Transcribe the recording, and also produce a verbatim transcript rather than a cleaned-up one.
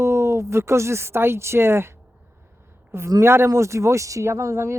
Wykorzystajcie w miarę możliwości. Ja Wam zamierzam.